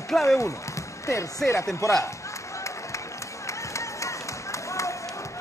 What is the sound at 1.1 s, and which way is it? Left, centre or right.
Speech, left.